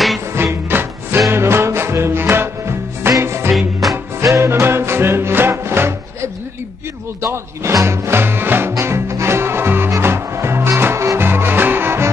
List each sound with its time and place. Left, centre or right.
0.3 s music: right